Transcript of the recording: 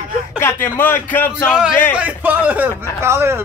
Got them mud cups on deck. Follow him. Follow him.